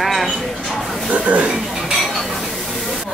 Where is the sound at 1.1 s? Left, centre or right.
Right.